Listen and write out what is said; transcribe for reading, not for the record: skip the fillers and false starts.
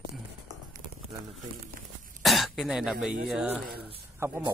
Lần đầu tiên. Cái này là bị không có một.